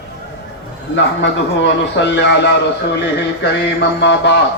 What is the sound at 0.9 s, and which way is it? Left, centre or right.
A man's voice, left.